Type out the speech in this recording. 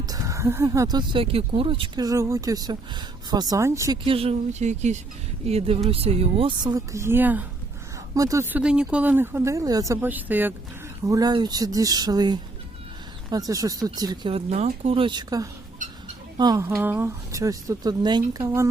А тут всякі курочки живуть, ось фазанчики живуть якісь. І дивлюся, і ослик є. Ми тут сюди ніколи не ходили, а це бачите, як гуляючи дійшли. А це щось тут тільки одна курочка. Ага, щось тут одненька вона.